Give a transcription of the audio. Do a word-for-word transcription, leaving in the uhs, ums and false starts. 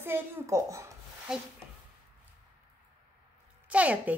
聖凛子。はい。じゃあやってい